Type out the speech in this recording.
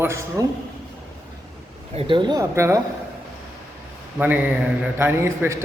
Washroom. এটা হলো আপনারা মানে ডাইনিং স্পেসটা।